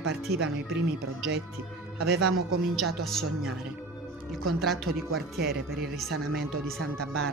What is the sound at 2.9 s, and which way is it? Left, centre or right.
Speech, centre.